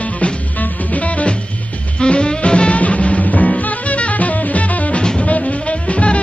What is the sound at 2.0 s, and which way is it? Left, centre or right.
Music, left.